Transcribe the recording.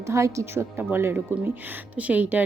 হয় কিছু একটা বলে এরকমই। তো সেইটা।